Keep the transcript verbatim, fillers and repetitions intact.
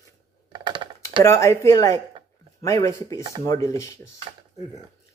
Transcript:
Pero I feel like my recipe is more delicious. Is it?